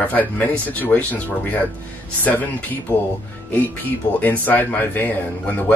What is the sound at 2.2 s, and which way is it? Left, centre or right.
Speech, centre.